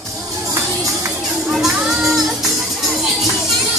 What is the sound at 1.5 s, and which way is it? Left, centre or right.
Music, centre.